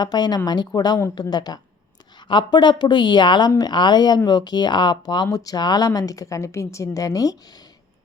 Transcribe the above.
పైన మణి కూడా ఉంటుందట. అప్పుడప్పుడు ఈ ఆలయంలోకి ఆ పాము చాలామందికి కనిపించిందని.